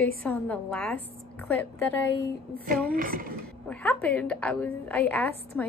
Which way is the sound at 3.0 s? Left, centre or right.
Right.